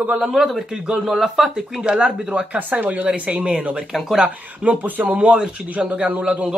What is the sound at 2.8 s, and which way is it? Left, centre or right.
Speech, right.